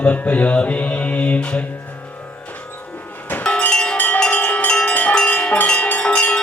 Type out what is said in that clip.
ಸಮರ್ಪಯಾಮಿ.